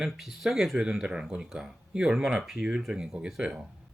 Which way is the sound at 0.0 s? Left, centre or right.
Centre.